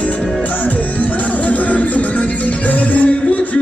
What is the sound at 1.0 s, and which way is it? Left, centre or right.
Music, left.